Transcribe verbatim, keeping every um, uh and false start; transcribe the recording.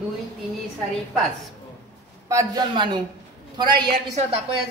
দুই, তিনি, চাৰি, পাঁচ, পাঁচজন মানুহ। ধৰা ইয়াৰ পিছত আকৌ।